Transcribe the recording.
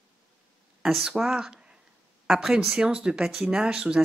Un soir, après une séance de patinage sous un